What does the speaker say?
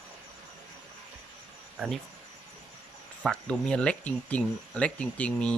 อันนี้ ฝักตัวเมียเล็กจริงๆเล็กจริงๆมี